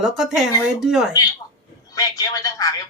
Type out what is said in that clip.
แล้วก็แทงไว้ด้วย แม่เก็บไว้ต่างหาก